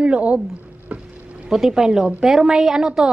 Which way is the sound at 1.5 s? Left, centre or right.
Centre.